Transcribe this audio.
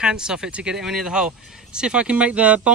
Pants off it to get it anywhere near the hole. See if I can make the